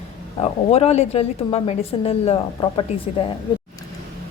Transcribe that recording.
Overall ಇದರಲ್ಲಿ ತುಂಬ medicinal properties ಇದೆ.